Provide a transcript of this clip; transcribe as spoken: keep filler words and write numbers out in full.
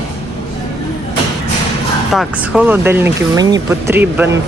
Так, з холодильників мені потрібен.